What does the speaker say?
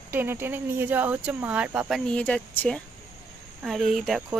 টেনে টেনে নিয়ে যাওয়া হচ্ছে, মা আর পাপা নিয়ে যাচ্ছে। আর এই দেখো।